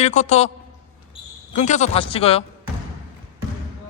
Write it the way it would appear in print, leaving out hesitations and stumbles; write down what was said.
1쿼터 끊겨서 다시 찍어요.